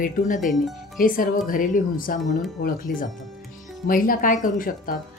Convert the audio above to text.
भेटू न देणे हे सर्व घरेलू हिंसा म्हणून ओळखले जातात. महिला काय करू शकतात?